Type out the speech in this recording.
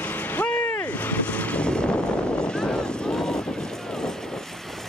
Lee!